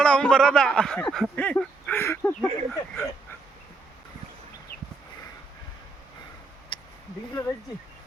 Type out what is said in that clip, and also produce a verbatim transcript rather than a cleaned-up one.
ಅವ್ನು ಬರೋದ. ಡಿಂಗ್ಲ ವೆಜ್ಜಿ.